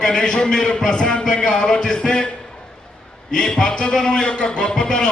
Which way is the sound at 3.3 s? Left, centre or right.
Centre.